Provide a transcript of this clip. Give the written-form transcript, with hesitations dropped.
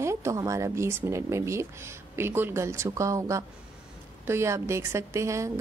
तो हमारा 20 मिनट में बीफ बिल्कुल गल चुका होगा। तो ये आप देख सकते हैं।